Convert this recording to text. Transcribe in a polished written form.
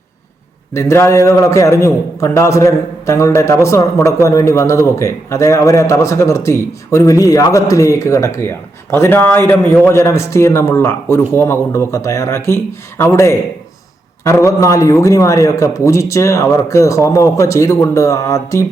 ഇന്ദ്രാദേവകളൊക്കെ അറിഞ്ഞു ഭണ്ഡാസുരൻ തങ്ങളുടെ തപസ് മുടക്കുവാൻ വേണ്ടി വന്നതുമൊക്കെ. അവരെ തപസ്സൊക്കെ നിർത്തി ഒരു വലിയ യാഗത്തിലേക്ക് കടക്കുകയാണ്. 10,000 യോജന വിസ്തീർണമുള്ള ഒരു ഹോമകുണ്ടമൊക്കെ തയ്യാറാക്കി അവിടെ 64 യോഗിനിമാരെയൊക്കെ പൂജിച്ച് അവർക്ക് ഹോമമൊക്കെ ചെയ്തുകൊണ്ട്.